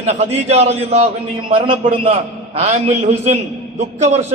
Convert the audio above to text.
ഖദീജ റളിയല്ലാഹു അൻഹയും മരണപ്പെടുന്ന ആമുൽ ഹുസ്ൻ, ദുഃഖവർഷം.